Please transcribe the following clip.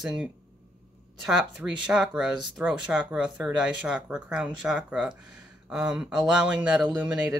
In top three chakras, throat chakra, third eye chakra, crown chakra, allowing that illuminated